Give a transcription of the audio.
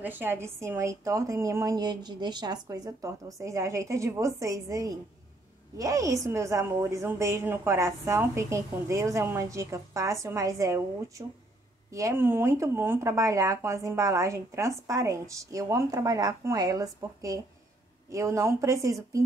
Deixei a de cima aí torta, e minha mania de deixar as coisas tortas. Vocês ajeitam de vocês aí. E é isso, meus amores. Um beijo no coração. Fiquem com Deus. É uma dica fácil, mas é útil. E é muito bom trabalhar com as embalagens transparentes. Eu amo trabalhar com elas porque eu não preciso pintar.